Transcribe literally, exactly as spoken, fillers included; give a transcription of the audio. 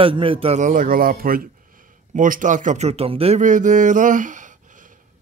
Egy méterre legalább, hogy most átkapcsoltam dé vé dére.